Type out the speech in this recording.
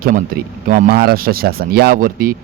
मुख्यमंत्री किंवा महाराष्ट्र शासन यावरती.